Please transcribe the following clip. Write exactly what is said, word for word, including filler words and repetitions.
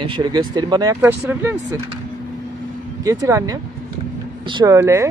Şöyle göstereyim. Bana yaklaştırabilir misin? Getir annem. Şöyle.